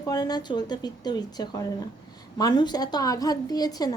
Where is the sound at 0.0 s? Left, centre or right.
Centre.